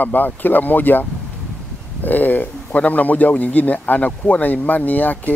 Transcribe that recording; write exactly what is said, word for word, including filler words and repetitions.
Kila mmoja eh, kwa namna moja au nyingine anakuwa na imani yake.